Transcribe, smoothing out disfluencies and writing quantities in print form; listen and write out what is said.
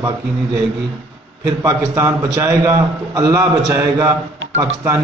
बाकी नहीं रहेगी। फिर पाकिस्तान बचाएगा तो अल्लाह बचाएगा। पाकिस्तानी।